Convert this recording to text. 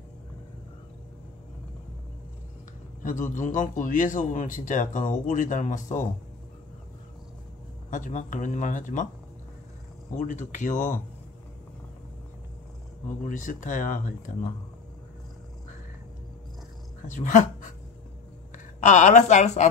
야, 너 눈 감고 위에서 보면 진짜 약간 오구리 닮았어. 하지마. 그런 말 하지마. 오구리도 귀여워. 오구리 스타야 있잖아. 하지마. 아, 알았어, 알았어.